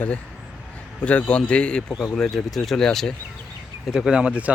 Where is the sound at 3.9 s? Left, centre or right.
Centre.